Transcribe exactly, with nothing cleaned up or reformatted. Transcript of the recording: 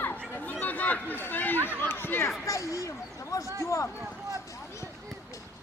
На ногах не стоишь вообще. Стоим, того ждем.